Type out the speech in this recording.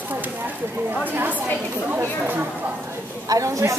I don't.